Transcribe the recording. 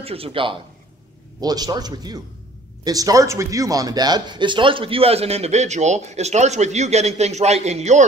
Scriptures of God? Well, it starts with you. It starts with you, Mom and Dad. It starts with you as an individual. It starts with you getting things right in your